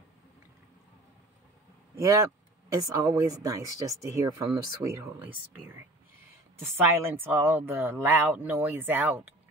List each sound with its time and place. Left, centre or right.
2.0 s speech: centre
6.8 s speech: centre